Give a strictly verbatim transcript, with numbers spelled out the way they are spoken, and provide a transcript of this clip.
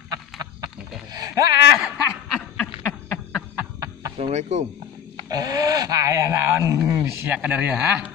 Assalamualaikum. Aya naon sia kadar ya, ha?